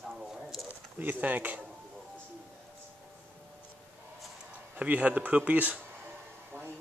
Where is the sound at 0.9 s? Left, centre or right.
Right.